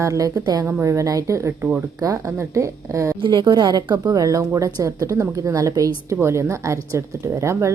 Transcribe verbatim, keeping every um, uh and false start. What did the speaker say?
ജാറിലേക്ക് തേങ്ങ മുഴുവനായിട്ട് ഇട്ട് കൊടുക്കുക. എന്നിട്ട് ഇതിലേക്ക് ഒരു അരക്കപ്പ് വെള്ളവും കൂടെ ചേർത്തിട്ട് നമുക്കിത് നല്ല പേസ്റ്റ് പോലെ ഒന്ന് അരച്ചെടുത്തിട്ട് വരാം. വെള്ളം.